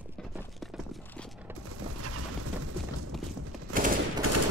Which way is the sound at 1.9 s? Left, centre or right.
Right.